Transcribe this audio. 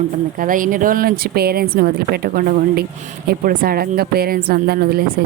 ఉంటుంది కదా. ఇన్ని రోజుల నుంచి పేరెంట్స్ని వదిలిపెట్టకుండా ఉండి ఇప్పుడు సడన్గా పేరెంట్స్ అందరిని వదిలేసి.